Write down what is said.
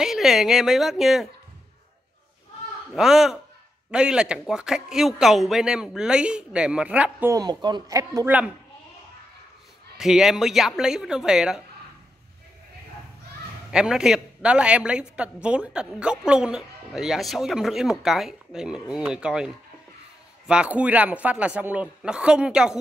Này nghe mấy bác nha. Đó, đây là chẳng qua khách yêu cầu bên em lấy để mà ráp vô một con S45 thì em mới dám lấy nó về đó. Em nói thiệt, đó là em lấy tận vốn tận gốc luôn đó. Là giá 650 một cái. Đây mọi người coi. Và khui ra một phát là xong luôn. Nó không cho khui.